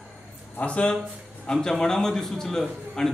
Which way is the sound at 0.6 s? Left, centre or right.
Left.